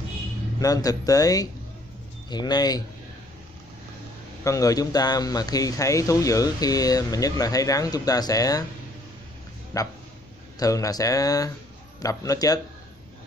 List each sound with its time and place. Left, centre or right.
0.6 s speech: centre
4.5 s speech: centre
9.7 s speech: centre